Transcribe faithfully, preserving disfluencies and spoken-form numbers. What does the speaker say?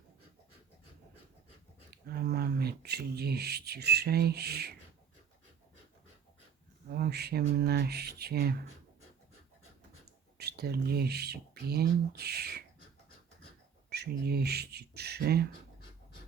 A mamy trzydzieści sześć, osiemnaście, czterdzieści pięć, trzydzieści trzy.